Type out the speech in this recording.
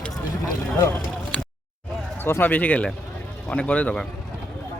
চশমা বেশি গেলে অনেক বড়ই দোকান।